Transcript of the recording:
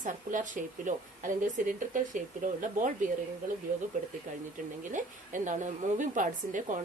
circular ഷേപ്പിലോ അല്ലെങ്കിൽ cylindrical ഷേപ്പിലോ ഉള്ള ball ബിയറിങ്ങുകൾ ഉപയോഗപ്പെടുത്തി കഴിഞ്ഞിട്ടുണ്ടെങ്കിൽ എന്താണ്, മൂവിംഗ് പാർട്സിന്റെ